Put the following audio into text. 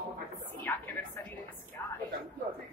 Sì, anche per salire le scale.